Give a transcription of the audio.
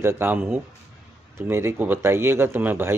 का काम हो तो मेरे को बताइएगा, तो मैं भाई।